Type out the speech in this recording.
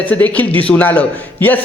देखील दिसून आलं. या.